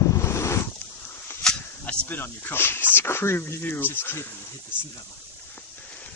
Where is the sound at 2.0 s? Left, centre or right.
Left.